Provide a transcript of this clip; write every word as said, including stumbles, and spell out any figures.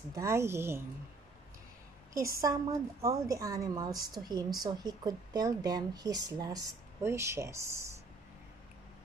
Dying. He summoned all the animals to him so he could tell them his last wishes.